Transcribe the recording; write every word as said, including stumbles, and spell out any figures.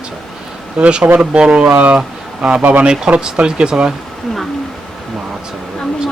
আচ্ছা, তাহলে সবার বড় আহ, আহ, বাবা নেই, খরচ তাহলে কে চালায়? মা। মা, আচ্ছা।